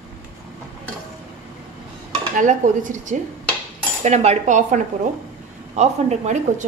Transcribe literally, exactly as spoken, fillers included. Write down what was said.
நல்லா கொதிச்சிருச்சு. இப்போ நம்ம அடுப்பை ஆஃப் பண்ண போகிறோம். ஆஃப் பண்ணுறதுக்கு முன்னாடி கொஞ்சம்.